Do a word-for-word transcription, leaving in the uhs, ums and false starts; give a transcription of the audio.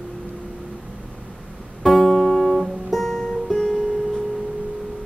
(no speech)